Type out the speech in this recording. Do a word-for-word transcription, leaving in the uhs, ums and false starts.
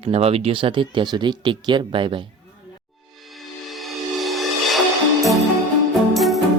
નવા વિડીયો સાથે. ત્યાં સુધી take care, bye bye.